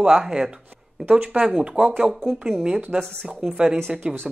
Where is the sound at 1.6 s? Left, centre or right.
Right.